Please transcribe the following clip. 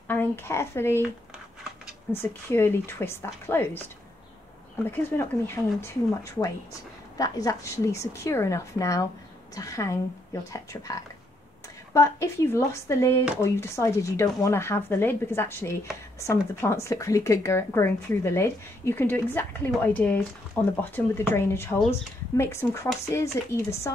And then carefully and securely twist that closed. And because we're not going to be hanging too much weight, that is actually secure enough now to hang your Tetrapak. But if you've lost the lid or you've decided you don't want to have the lid, because actually some of the plants look really good growing through the lid, you can do exactly what I did on the bottom with the drainage holes. Make some crosses at either side.